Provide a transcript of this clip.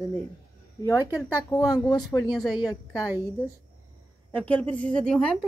Nele. E olha que ele tá com algumas folhinhas aí, ó, caídas. É porque ele precisa de um